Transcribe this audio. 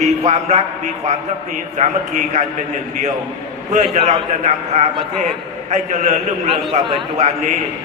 มีความรักมีความสามัคคีกันเป็นหนึ่งเดียว เพื่อจะเราจะนำพาประเทศให้เจริญรุ่งเรืองกว่าปัจจุบันนี้